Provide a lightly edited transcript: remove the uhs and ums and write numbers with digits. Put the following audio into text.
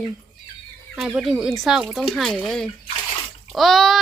ให้เบิดนี่มื้ออื่นเช้าบ่ต้องให้เลย โอ้